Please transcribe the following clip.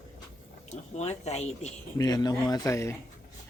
หัวใส่ดิ เมียนเอาหัวใส่